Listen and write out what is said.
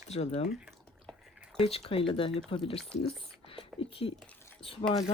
Karıştıralım. Greçka ile de yapabilirsiniz. 2 su bardağı.